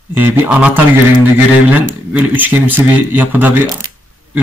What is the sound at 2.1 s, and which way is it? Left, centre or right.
Speech, centre.